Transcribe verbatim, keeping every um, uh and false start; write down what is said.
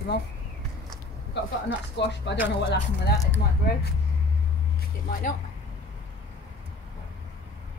Them off. I've got a butternut squash, but I don't know what'll happen with that. It might grow. It might not.